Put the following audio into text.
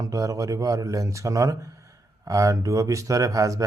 তৈয়াৰ কৰিব আৰু লেন্সখনৰ দুয়ো পৃষ্ঠৰে ভাঁজ।